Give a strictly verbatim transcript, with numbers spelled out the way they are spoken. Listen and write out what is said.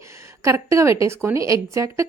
కరెక్ట్గా పెట్టేసుకొని ఎగ్జాక్ట్.